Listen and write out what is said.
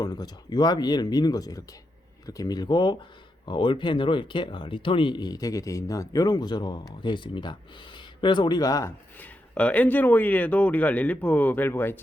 오는 거죠. 유압이 얘를 미는 거죠. 이렇게 이렇게 밀고 oil pan으로 이렇게 return이 되게 돼 있는 이런 구조로 되어 있습니다. 그래서 우리가 엔진 오일에도 우리가 relief valve가 있지.